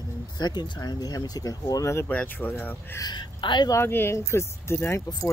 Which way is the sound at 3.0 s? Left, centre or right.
Left.